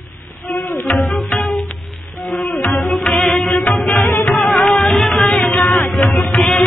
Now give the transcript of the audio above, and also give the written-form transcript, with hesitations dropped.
चुपके चुपके बोल मैना चुपके।